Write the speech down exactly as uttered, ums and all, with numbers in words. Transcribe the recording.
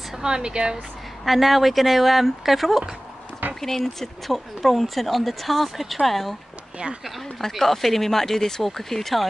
Behind me, girls. And now we're going to um, go for a walk. Walking into Braunton on the Tarka Trail. Yeah. I've got a feeling we might do this walk a few times.